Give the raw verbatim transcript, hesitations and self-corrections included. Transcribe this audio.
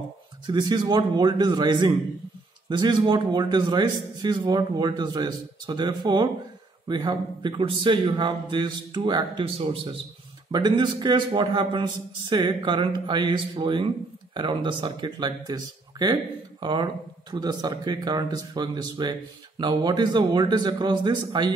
So this is what voltage rising. This is what voltage rise. This is what voltage rise. So therefore, we have, we could say you have these two active sources. But in this case, what happens? Say current I is flowing around the circuit like this, okay, or through the circuit current is flowing this way. Now what is the voltage across this? I.